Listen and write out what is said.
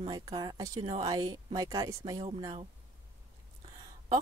My car. As you know, my car is my home now.